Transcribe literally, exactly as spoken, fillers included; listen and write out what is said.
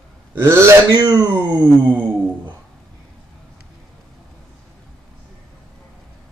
Lemieux.